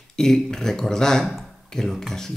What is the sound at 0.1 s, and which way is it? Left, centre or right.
Speech, centre.